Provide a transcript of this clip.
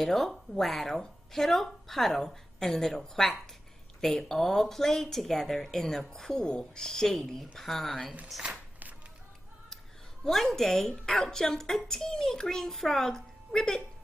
Little Waddle, Piddle Puddle, and Little Quack. They all played together in the cool, shady pond. One day, out jumped a teeny green frog. Ribbit,